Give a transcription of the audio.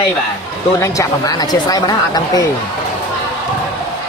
បាទ ទូនឹងចាក់ប្រហែលអធិស្ឋានបាទណាអត់ដឹងទេ។